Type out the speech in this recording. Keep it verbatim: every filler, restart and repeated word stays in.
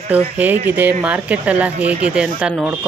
ಹೇಗಿದೆ, ಮಾರ್ಕೆಟ್ ಎಲ್ಲ ಹೇಗಿದೆ ಅಂತ ನೋಡ್ಕೊ.